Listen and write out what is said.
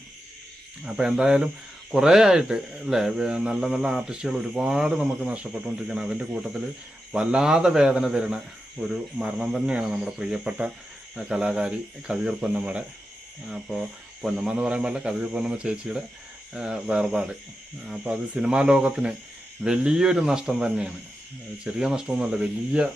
അപ്പോൾ എന്തായാലും കുറേ ആയിട്ട് അല്ലേ, നല്ല നല്ല ആർട്ടിസ്റ്റുകൾ ഒരുപാട് നമുക്ക് നഷ്ടപ്പെട്ടുകൊണ്ടിരിക്കുകയാണ്. അതിന്റെ കൂട്ടത്തിൽ വല്ലാതെ വേദന തരുന്ന ഒരു മരണം തന്നെയാണ് നമ്മുടെ പ്രിയപ്പെട്ട കലാകാരി കവിയൂർ പൊന്നമ്മയുടെ. അപ്പോൾ പൊന്നമ്മ എന്ന് പറയാൻ പാടില്ല, കവിയൂർ പൊന്നമ്മ ചേച്ചിയുടെ വേർപാട്. അപ്പോൾ അത് സിനിമാ ലോകത്തിന് വലിയൊരു നഷ്ടം തന്നെയാണ്. ചെറിയ നഷ്ടമൊന്നുമല്ല, വലിയ.